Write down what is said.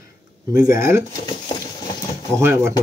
Mivel a hajamat.